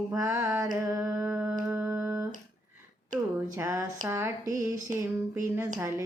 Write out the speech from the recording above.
भार. तुझ्यासाठी शिंपीन झाले.